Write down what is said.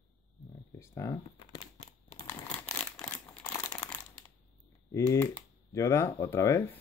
Aquí está. Y Yoda, otra vez.